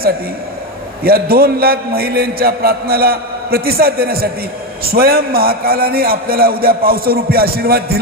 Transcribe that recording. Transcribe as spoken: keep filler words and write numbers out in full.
साठी या दोन लाख महिलांच्या प्रार्थनाला प्रतिसाद देण्यासाठी स्वयं महाकालाने आपल्याला उद्या पावसरूपी आशीर्वाद दिला.